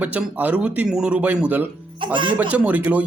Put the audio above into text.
பட்சம் 63 ரூபாய் முதல் அதிகபட்சம் ஒரு கிலோ.